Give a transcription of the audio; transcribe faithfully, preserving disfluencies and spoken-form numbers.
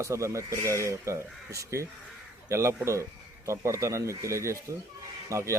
బాబాసాహెబ్ అంబేద్కర్ గారి యొక్క కృషికి ఎల్లప్పుడూ తోడ్పడతానని మీకు తెలియజేస్తూ నాకు.